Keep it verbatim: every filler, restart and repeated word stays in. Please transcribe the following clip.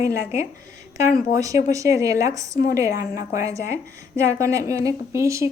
লাগে, কারণ বসে বসে রিল্যাক্স মোডে রান্না করা যায়, যার কারণে আমি অনেক বেশি।